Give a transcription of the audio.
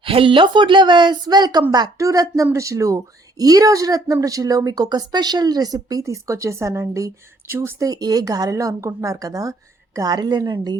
Hello food lovers, welcome back to Ratnam Ruchulu. ఈరోజు రత్నం రుచుల్లో మీకు ఒక స్పెషల్ రెసిపీ తీసుకొచ్చేసానండి. చూస్తే ఏ గారెలో అనుకుంటున్నారు కదా, గారెలేనండి.